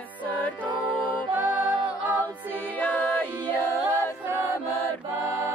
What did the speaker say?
Besser oben als in euer Krömer.